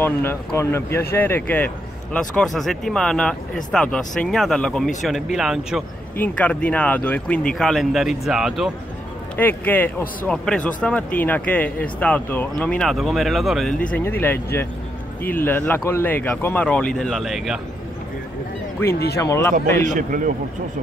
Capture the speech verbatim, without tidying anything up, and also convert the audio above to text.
Con, con piacere che la scorsa settimana è stato assegnato alla Commissione Bilancio, incardinato e quindi calendarizzato, e che ho, ho appreso stamattina che è stato nominato come relatore del disegno di legge il, la collega Comaroli della Lega. Quindi diciamo l'appello il prelievo forzoso.